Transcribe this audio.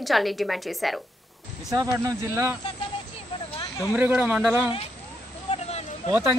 Demand చేశారు. విశాఖపట్నం జిల్లా డుంబ్రిగూడ మండలం పోతంగి.